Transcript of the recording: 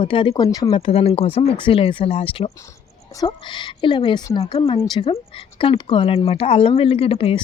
అది కొంచెం మెత్తదనం కోసం మిక్సీలో వేసా లాస్ట్లో. సో ఇలా వేసినాక మంచిగా కలుపుకోవాలన్నమాట. అల్లం వెల్లిగడ్డ పేస్ట్.